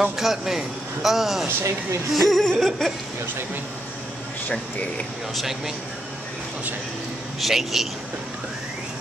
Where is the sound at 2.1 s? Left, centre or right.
Centre.